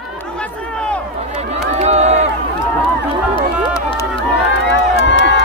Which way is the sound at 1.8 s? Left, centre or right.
Right.